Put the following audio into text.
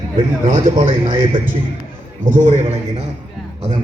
ராஜபாளையம் நாயை பற்றி முகவுரை வழங்கினார். அதன்.